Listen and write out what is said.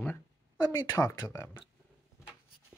Let me talk to them.